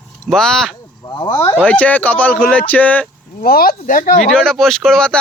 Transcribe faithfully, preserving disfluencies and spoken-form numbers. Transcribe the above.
বাহ, হয়েছে, কপাল খুলেছে। মাছ দেখা। ভিডিওটা পোস্ট করবা।